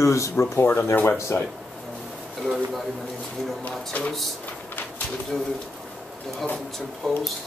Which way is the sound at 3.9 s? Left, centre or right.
Left.